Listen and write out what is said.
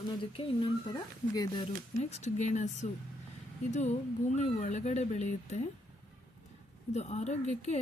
ಅನ್ನೋದಕ್ಕೆ ಇನ್ನೊಂದು ಪದ ಗೆದರು. ನೆಕ್ಸ್ಟ್ ಗೆಣಸು. ಇದು ಭೂಮಿ ಒಳಗಡೆ ಬೆಳೆಯುತ್ತೆ. ಇದು ಆರೋಗ್ಯಕ್ಕೆ.